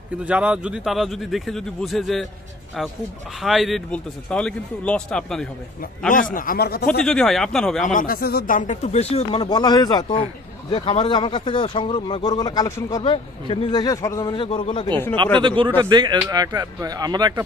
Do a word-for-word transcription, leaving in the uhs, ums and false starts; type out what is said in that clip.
কিন্তু যারা যদি তারা যদি দেখে যদি বুঝে যে খুব হাই রেট বলতেছে, তাহলে কিন্তু লসটা আপনারই হবে। লস না, আমার কথা ক্ষতি যদি হয় আপনার হবে, আমার কাছে যদি দামটা একটু বেশি মানে বলা হয়ে যায়, তো যে খামারে আমার কাছ থেকে সংগ্রহ মানে গরুগুলো কালেকশন করবে সে নিজে এসে সরজমিনে এসে গরুগুলো দেখে শুনে আপনাদের গরুটা একটা আমরা একটা।